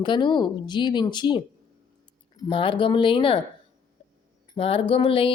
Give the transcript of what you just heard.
ఇంకనూ ఉజ్జీవించి మార్గములైన.